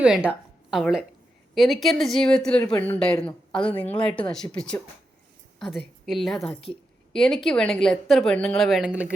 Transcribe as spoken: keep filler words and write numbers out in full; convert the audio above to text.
വേണ്ട അവളെ. എനിക്കെന്റെ ജീവിതത്തിലൊരു പെണ്ണുണ്ടായിരുന്നു, അത് നിങ്ങളായിട്ട് നശിപ്പിച്ചു, അതെ ഇല്ലാതാക്കി. എനിക്ക് വേണമെങ്കിൽ എത്ര പെണ്ണുങ്ങളെ വേണമെങ്കിലും.